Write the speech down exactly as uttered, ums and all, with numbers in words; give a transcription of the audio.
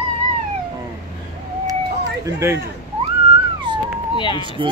um, in danger. So Yeah. it's good.